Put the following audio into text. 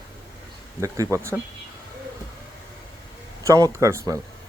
দেখতেই পাচ্ছেন চমৎকার স্মেল।